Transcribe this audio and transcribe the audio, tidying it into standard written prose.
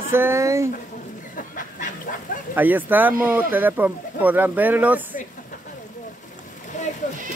Ahí estamos, ustedes podrán verlos.